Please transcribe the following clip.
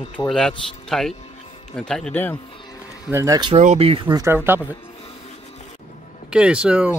To where that's tight, and tighten it down. And then the next row will be roofed right over top of it. Okay, so